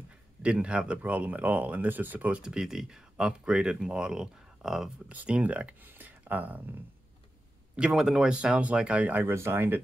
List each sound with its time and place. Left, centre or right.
0.4 s speech: centre
5.0 s speech: right
7.9 s speech: centre; by 9.3 s right
9.3 s speech: right